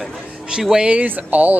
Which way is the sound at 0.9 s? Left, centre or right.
Right.